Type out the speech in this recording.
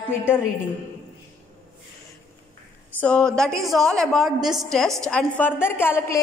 Meter reading. So that is all about this test, and further calculation.